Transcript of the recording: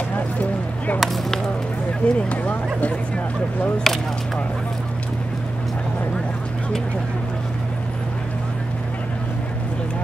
Not doing a killing blow. They're hitting a lot, but it's not, the blows are not hard. Not hard enough to kill. They're not.